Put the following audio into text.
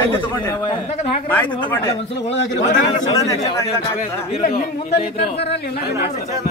ಮಾಹಿತಿ ತಗೊಂಡೆ. ಇಲ್ಲ, ನಿಮ್ ಮುಂದೆ ನಿಂತಾರ ಸರ್ ಅಲ್ಲಿ ಎಲ್ಲ.